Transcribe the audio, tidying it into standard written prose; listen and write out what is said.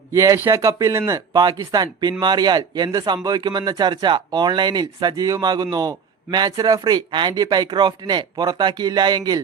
Asia കപ്പിൽ നിന്ന് പാകിസ്ഥാൻ പിന്മാറിയാൽ എന്ത് സംഭവിക്കുമെന്ന ചർച്ച ഓൺലൈനിൽ സജീവമാകുന്നു. മാച്ച് റഫറി ആൻഡി പൈക്രോഫ്റ്റിനെ പുറത്താക്കിയില്ല എങ്കിൽ.